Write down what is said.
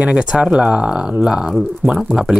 Tiene que estar la película.